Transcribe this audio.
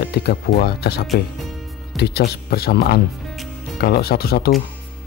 3 buah cas HP dicas bersamaan. Kalau satu-satu.